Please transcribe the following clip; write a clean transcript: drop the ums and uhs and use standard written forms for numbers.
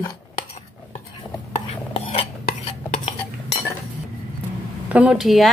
Kemudian